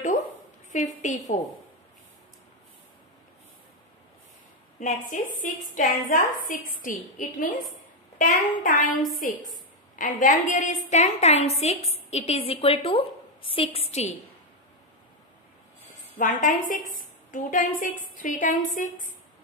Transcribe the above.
To 54. Next is 6 tens are 60. It means 10 times 6. And when there is 10 times 6, it is equal to 60. 1 times 6, 2 times 6, 3 times 6.